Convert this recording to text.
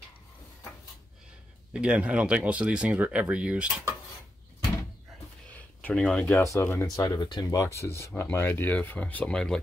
Again, I don't think most of these things were ever used. Turning on a gas oven inside of a tin box is not my idea of something I'd like.